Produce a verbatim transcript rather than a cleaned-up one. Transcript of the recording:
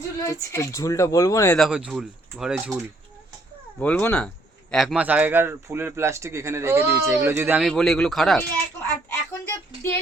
তো ঝুলটা বলবো না, এই দেখো ঝুল, ঘরে ঝুল বলবো না। এক মাস আগেকার ফুলের প্লাস্টিক এখানে রেখে দিয়েছে, এগুলো যদি আমি বলি এগুলো খারাপ। এখন যে।